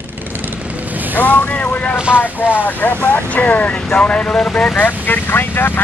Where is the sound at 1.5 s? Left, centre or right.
Left.